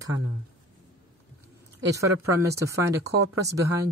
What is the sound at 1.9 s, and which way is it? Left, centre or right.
Speech, centre.